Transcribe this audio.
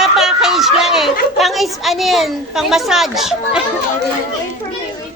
Package nga eh. Pang, ano yan? Pang massage.